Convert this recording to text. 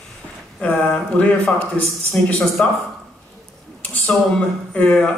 Och det är faktiskt Sneakers and Stuff som är